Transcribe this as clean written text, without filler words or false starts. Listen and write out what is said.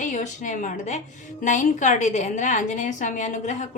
ಯೋಚನೆ ಮಾಡಿದೆ. 9 ಕಾರ್ಡ್ ಇದೆ ಅಂದರೆ ಆಂಜನೇಯ ಸ್ವಾಮಿ ಅನುಗ್ರಹ.